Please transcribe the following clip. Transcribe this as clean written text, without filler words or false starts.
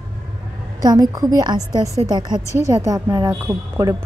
তো আমি খুবই আস্তে আস্তে দেখাচ্ছি যাতে আপনারা খুব করে।